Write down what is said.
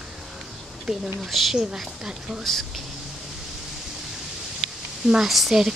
Pero nos lleva hasta el bosque. Más cerca.